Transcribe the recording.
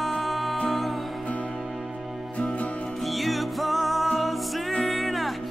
You pulsing.